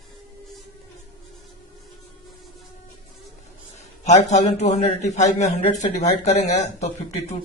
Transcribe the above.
5285 में 100 से डिवाइड करेंगे तो 52।